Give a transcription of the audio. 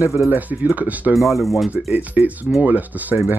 Nevertheless, if you look at the Stone Island ones, it's more or less the same. They